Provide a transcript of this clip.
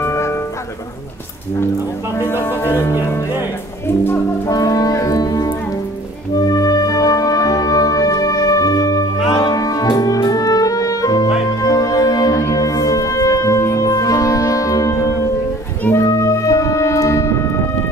Un pasito al costero izquierdo, bien.